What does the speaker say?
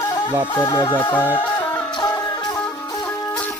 वापरल्या जातात.